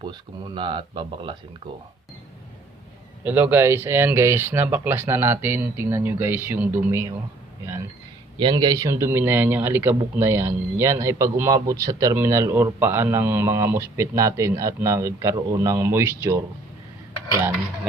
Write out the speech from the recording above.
Post ko muna at babaklasin ko. Hello guys, ayan guys, nabaklas na natin. Tingnan nyo guys yung dumi, oh. Yan. Yan guys, yung dumi na yan, yung alikabok na yan. Yan ay pag umabot sa terminal or paa ng mga MOSFET natin at nagkaroon ng moisture. Yan.